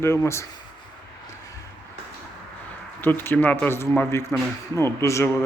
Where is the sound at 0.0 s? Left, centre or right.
Left.